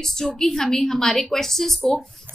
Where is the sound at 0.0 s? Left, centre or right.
Centre.